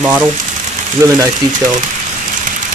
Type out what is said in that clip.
Model. Really nice details.